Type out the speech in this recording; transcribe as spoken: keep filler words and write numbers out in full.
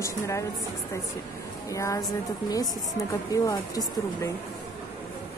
Очень нравится, кстати. Я за этот месяц накопила триста рублей.